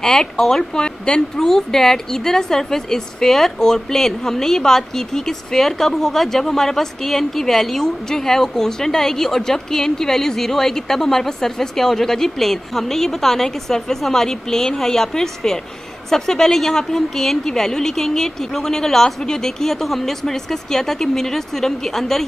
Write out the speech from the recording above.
At all point, then prove that either a surface is sphere or plane। हमने ये बात की थी कि स्फीयर कब होगा, जब हमारे पास kn की वैल्यू जो है वो कांस्टेंट आएगी, और जब kn की वैल्यू जीरो आएगी तब हमारे पास सरफेस क्या हो जाएगा जी, प्लेन। हमने ये बताना है कि सरफेस हमारी प्लेन है या फिर स्फीयर। सबसे पहले यहाँ पे हम kn की वैल्यू लिखेंगे। ठीक, लोगों ने अगर लास्ट वीडियो देखी है तो हमने उसमें डिस्कस किया था कि मिनरस थ्योरम के अंदर।